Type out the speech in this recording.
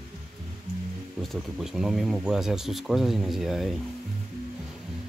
Puesto que pues uno mismo puede hacer sus cosas sin necesidad de